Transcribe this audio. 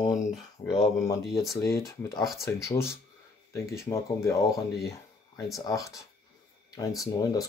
Und ja, wenn man die jetzt lädt mit 18 Schuss, denke ich mal, kommen wir auch an die 1,8, 1,9. Das